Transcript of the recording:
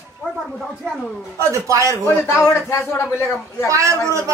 ওই পারবো দাও ছিয়ানো। ওই পায়ের ওই দাও ওটা থ্যাস ওটা বলে। পায়ের।